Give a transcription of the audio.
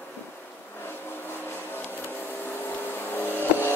(no speech)